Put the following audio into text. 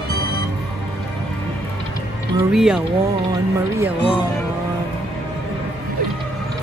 Maria won, Maria won.